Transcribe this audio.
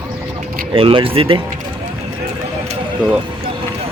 এই মসজিদে। তো।